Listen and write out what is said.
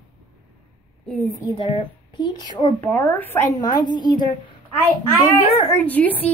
Is either peach or barf, and mine's is either booger or juicy.